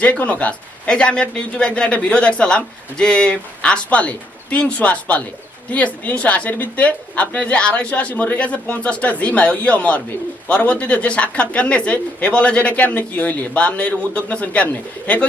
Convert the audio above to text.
যে কোনো কাজ। এই যে আমি একটা ইউটিউবে একদিন একটা ভিডিও দেখছিলাম যে আশপালে 300 আশপালে, ঠিক আছে, 300 আশের ভিত্তে আপনার যে 250 আশি মরে গেছে, 50টা জিমায় ইয়েও মরবে। পরবর্তীতে যে সাক্ষাৎকার নিয়েছে হে বলে যে এটা কেমনে কি হইলে বা আপনি এরকম উদ্যোগ নিয়েছেন কেমনে, হে।